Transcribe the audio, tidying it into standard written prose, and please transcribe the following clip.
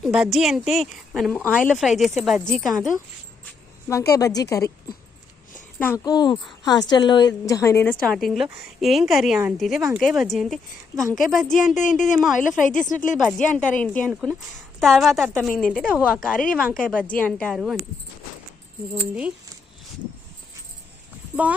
బజ్జీ అంటే మనం ఆయిల్లో ఫ్రై చేసే బజ్జీ కాదు, వంకాయ బజ్జీ కర్రీ. నాకు హాస్టల్లో జాయిన్ అయిన స్టార్టింగ్లో ఏం కర్రీ అంటే వంకాయ బజ్జీ అంటే, వంకాయ బజ్జీ అంటే ఏంటిది, ఏమో ఆయిల్లో ఫ్రై చేసినట్లేదు బజ్జీ అంటారు ఏంటి అనుకున్నా. తర్వాత అర్థమైంది ఏంటంటే ఓహో ఆ కర్రీని వంకాయ బజ్జీ అంటారు అని. ఇదిగోండి. బాగుంది.